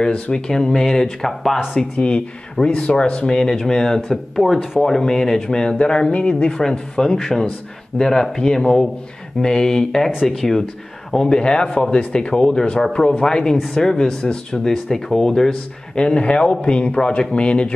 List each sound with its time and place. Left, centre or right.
0.0 s speech: centre